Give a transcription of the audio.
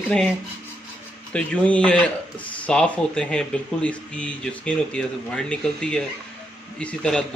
रहे हैं तो यूँ ही ये साफ़ होते हैं बिल्कुल, इसकी जो स्किन होती है वाइट निकलती है। इसी तरह।